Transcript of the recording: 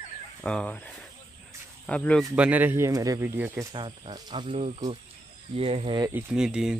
और आप लोग बने रहिए मेरे वीडियो के साथ। आप लोगों को ये है इतनी दिन।